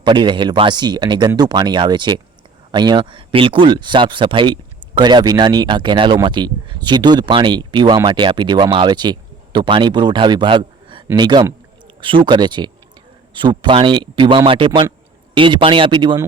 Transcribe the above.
પડી રહેલ વાસી અને ગંદુ પાણી આવે છે. અહીંયા બિલકુલ સાફ સફાઈ કર્યા વિનાની આ કેનાલોમાંથી સીધું જ પાણી પીવા માટે આપી દેવામાં આવે છે. તો પાણી પુરવઠા વિભાગ, નિગમ શું કરે છે? શું પાણી પીવા માટે પણ એ જ પાણી આપી દેવાનું?